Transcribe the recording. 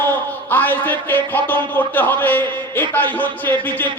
ISF কে খতম করতে হবে, এটাই হচ্ছে বিজেপি।